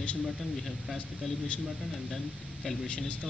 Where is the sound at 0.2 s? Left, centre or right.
Centre.